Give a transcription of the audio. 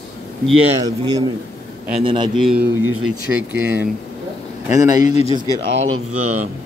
Yeah, vegan. And then I do usually chicken. And then I usually just get all of the.